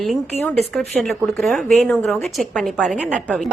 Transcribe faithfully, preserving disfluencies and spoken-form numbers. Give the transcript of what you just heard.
லிங்கையும் டிஸ்கிரிப்ஷன்ல கொடுக்குறேன். வேணுங்கிறவங்க செக் பண்ணி பாருங்க. நற்பவி.